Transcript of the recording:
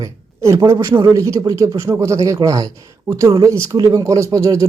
এরপরে প্রশ্ন হলো, লিখিত পরীক্ষার প্রশ্ন কোথা থেকে করা হয়? উত্তর হলো, স্কুল এবং কলেজ পর্যায়ের জন্য।